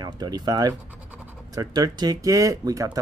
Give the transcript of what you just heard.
Now 35. It's our third ticket. We got the